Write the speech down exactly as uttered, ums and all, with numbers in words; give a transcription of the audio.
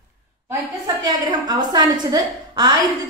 വൈക്കം സത്യാഗ്രഹം അവസാനിച്ചത് ആയിരത്തി